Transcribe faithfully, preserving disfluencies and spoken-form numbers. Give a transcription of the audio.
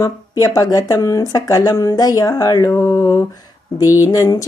ಅಪ್ಯಪಗತಂ ಸಕಲಂ ದಯಾಳೋ ದೀನಂಚ.